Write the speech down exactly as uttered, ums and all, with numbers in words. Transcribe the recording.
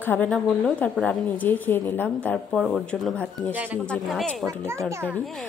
খাবে না বললো, তারপর আমি নিজেই খেয়ে নিলাম। তারপর ওর জন্য ভাত নিয়ে এসেছি, এই যে মাছ পটলের তরকারি।